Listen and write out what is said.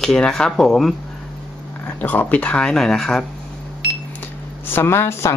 เคนะครับผม เดี๋ยวขอปิดท้ายหน่อยนะครับ สามารถสั่ง